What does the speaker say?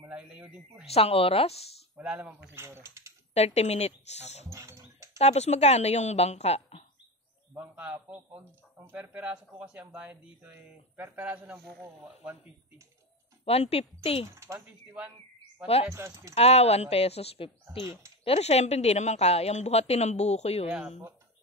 Malayo-layo din po eh. Isang oras? Wala naman po siguro. 30 minutes. Apo, mga ganun po. Tapos magkano yung bangka? Bangka po, pag, ang per peraso po kasi ang bayad dito eh, per peraso ng buko, 150. 150. 151, 1 pesos, 50 Ah, 1 pesos 50. Pero syempre hindi naman kayang buhatin ng buko yun. Kaya po.